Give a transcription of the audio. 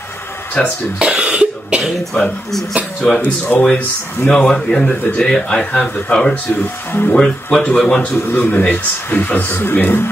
Tested in some way, but to at least always know at the end of the day I have the power to, what do I want to illuminate in front of me?